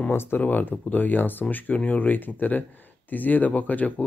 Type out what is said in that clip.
Performansları vardı. Bu da yansımış görünüyor reytinglere. Diziye de bakacak